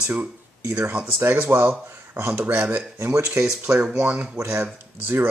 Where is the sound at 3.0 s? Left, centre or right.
Right.